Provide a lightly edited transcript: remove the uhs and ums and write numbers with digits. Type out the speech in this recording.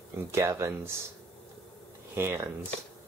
Gavan's hands.